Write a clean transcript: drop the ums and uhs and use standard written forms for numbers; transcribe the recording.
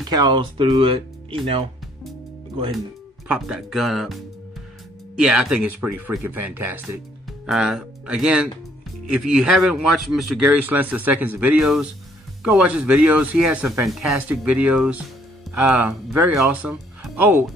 Decals through it, you know. Go ahead and pop that gun up. Yeah, I think it's pretty freaking fantastic. Again, if you haven't watched Mr. Gary Slentz II's videos, go watch his videos. He has some fantastic videos. Very awesome. Oh,